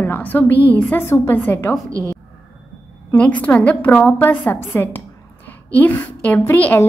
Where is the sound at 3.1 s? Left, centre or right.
Centre.